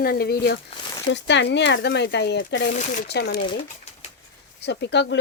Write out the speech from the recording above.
ఉండండి, వీడియో చూస్తే అన్నీ అర్థమవుతాయి ఎక్కడ ఏమి చూపించామనేది. So peacock blue.